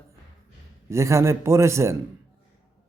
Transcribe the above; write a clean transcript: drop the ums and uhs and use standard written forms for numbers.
যেখানে পড়েছেন।